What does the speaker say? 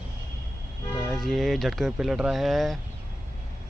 Guys ये झटके पे पलट रहा है।